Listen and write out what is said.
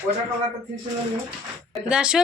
ওইটা কালারটা ঠিক ছিল না। যা।